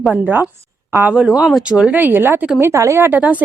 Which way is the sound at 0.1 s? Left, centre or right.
Right.